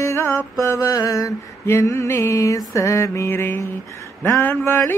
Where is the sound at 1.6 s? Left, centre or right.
Left.